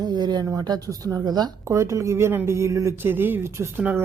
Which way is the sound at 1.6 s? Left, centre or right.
Right.